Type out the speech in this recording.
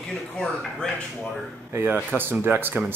Unicorn Ranch water. Hey, custom deck's coming.